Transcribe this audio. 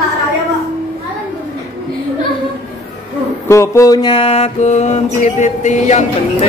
Ku punya kunci di tiang bendera.